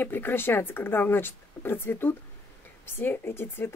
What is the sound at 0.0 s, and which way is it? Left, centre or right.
Speech, left.